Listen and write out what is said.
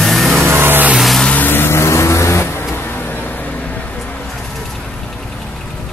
(no speech)